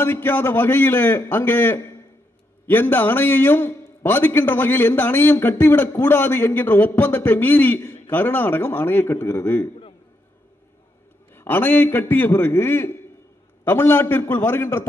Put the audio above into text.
பாதிக்காத வகையிலே அங்கே எந்த அணையையும் பாதிக்கின்ற வகையில் எந்த அணையையும் கட்டிவிடக் கூடாது என்கின்ற ஒப்பந்தத்தை மீறி கர்நாடகம் அணையை கட்டுகிறது. அணையை கட்டிய பிறகு தமிழ்நாட்டிற்குள் வருகின்ற